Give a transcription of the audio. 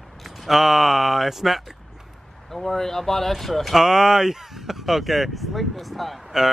It's not. Don't worry, I bought extra. Yeah. Okay. Slick this time. All